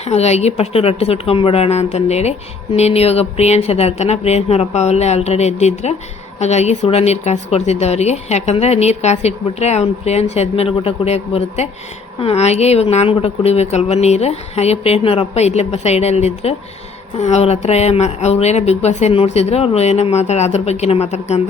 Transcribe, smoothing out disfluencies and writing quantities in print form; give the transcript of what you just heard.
ಹಾಗಾಗಿ ಫಸ್ಟು ರೊಟ್ಟಿ ಸುಟ್ಕೊಂಬಿಡೋಣ ಅಂತಂದೇಳಿ. ಇನ್ನೇನು ಇವಾಗ ಪ್ರಿಯಾಂಶ್ ಎದ್ದೇಳ್ತಾನೆ. ಪ್ರಿಯಾಂಶ್ನವರಪ್ಪ ಅವಲ್ಲೇ ಆಲ್ರೆಡಿ ಎದ್ದಿದ್ರು. ಹಾಗಾಗಿ ಸುಡ ನೀರು ಕಾಸು ಕೊಡ್ತಿದ್ದೆ ಅವರಿಗೆ. ಯಾಕಂದರೆ ನೀರು ಕಾಸಿಟ್ಬಿಟ್ರೆ ಅವ್ನು ಪ್ರಿಯಾಂಶ್ ಎದ್ಮೇಲೆ ಗುಟ ಕುಡಿಯೋಕೆ ಬರುತ್ತೆ. ಹಾಗೆ ಇವಾಗ ನಾನು ಕೂಡ ಕುಡಿಬೇಕಲ್ವ ನೀರು. ಹಾಗೆ ಪ್ರಿಯಾಂಶ್ನವರಪ್ಪ ಇಲ್ಲೇ ಸೈಡಲ್ಲಿದ್ದರು. ಅವ್ರ ಹತ್ರ ಅವ್ರೇನೋ ಬಿಗ್ ಬಾಸ್ ಏನು ನೋಡ್ತಿದ್ರು, ಅವ್ರು ಏನೋ ಅದ್ರ ಬಗ್ಗೆನೇ ಮಾತಾಡ್ಕೊಂತ.